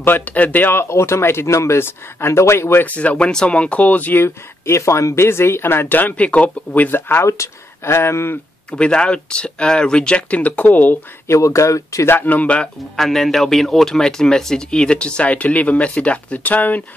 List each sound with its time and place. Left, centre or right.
0.0 s speech: left
2.8 s speech: centre
8.7 s speech: centre
11.2 s speech: left; by 13.0 s centre
13.0 s speech: centre